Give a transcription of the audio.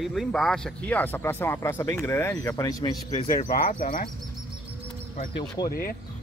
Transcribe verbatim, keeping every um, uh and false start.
E lá embaixo aqui, ó, essa praça é uma praça bem grande, aparentemente preservada, né? Vai ter o coreto.